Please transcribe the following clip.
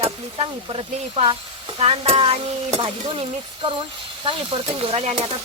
आपली चांगली परतलेली पहा. कांदा आणि भाजी दोन्ही मिक्स करून चांगली परतून घेऊन आली आणि आता.